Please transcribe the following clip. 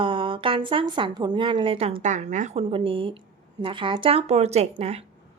การสร้างสรรค์ผลงานอะไรต่างๆนะคนคนนี้นะคะ เจ้าโปรเจกต์นะ